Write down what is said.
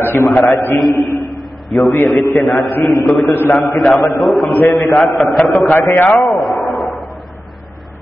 महाराज जी, योगी आदित्यनाथ जी, इनको भी तो इस्लाम की दावत दो, कम से कम एक आध पत्थर तो खा के आओ।